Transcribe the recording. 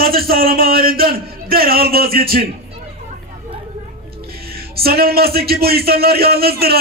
Sağlama halinden derhal vazgeçin. Sanılmasın ki bu insanlar yalnızdır.